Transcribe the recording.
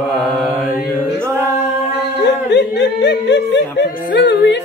Oui.